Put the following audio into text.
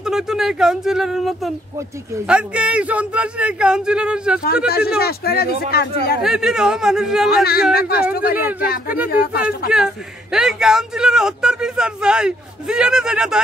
হইতো না এই কাউন্সিলরের মতন। আজকে এই সন্ত্রাসী এই কাউন্সিলরের শেষ করে দিল। এই নিরীহ মানুষের শেষ করে দিচ্ছে আজকে। এই কাউন্সিলরের হত্যার বিচার চাই, জিয়ানে যেটা।